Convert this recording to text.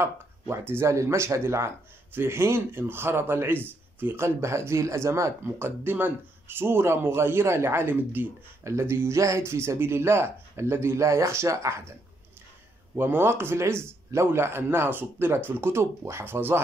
واعتزال المشهد العام، في حين انخرط العز في قلب هذه الأزمات مقدما صورة مغايرة لعالم الدين الذي يجاهد في سبيل الله الذي لا يخشى أحدا. ومواقف العز لولا أنها سطرت في الكتب وحفظها.